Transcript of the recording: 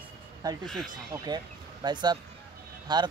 36, okay. भाई साहब, फार.